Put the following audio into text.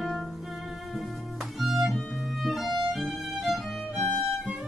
(no speech)